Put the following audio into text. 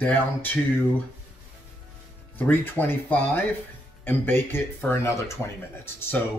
Down to 325 and bake it for another 20 minutes. So